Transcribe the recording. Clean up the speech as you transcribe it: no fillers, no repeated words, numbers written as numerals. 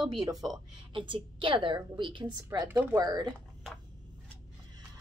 Beautiful, and together we can spread the word.